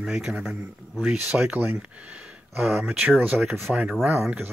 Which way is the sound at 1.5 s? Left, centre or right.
Right.